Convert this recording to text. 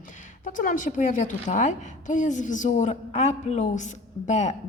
To, co nam się pojawia tutaj, to jest wzór a plus b.